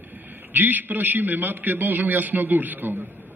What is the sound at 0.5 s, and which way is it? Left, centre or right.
A man's voice, right.